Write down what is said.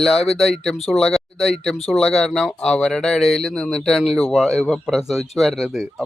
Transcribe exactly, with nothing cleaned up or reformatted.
എല്ലാവിധ ഐറ്റംസും ഉള്ള ഐറ്റംസ് ഉള്ള കാരണം അവരുടെ ഇടയിൽ നിന്നിട്ടാണല്ലോ ഇവ പ്രസവിച്ച് വരുന്നത്.